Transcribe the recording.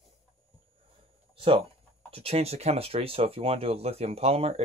So, to change the chemistry, so if you want to do a lithium polymer,